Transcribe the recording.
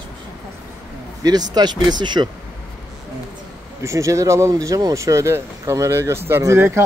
Birisi taş, birisi şu. Düşünceleri alalım diyeceğim ama şöyle kameraya göstermeden. Direkt.